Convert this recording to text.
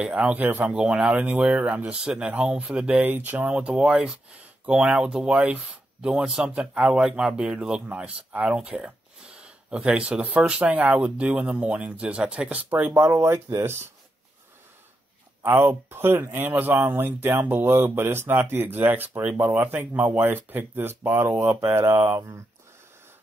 I don't care if I'm going out anywhere. I'm just sitting at home for the day, chilling with the wife, going out with the wife, doing something. I like my beard to look nice. I don't care. Okay, so the first thing I would do in the mornings is I take a spray bottle like this. I'll put an Amazon link down below, but it's not the exact spray bottle. I think my wife picked this bottle up at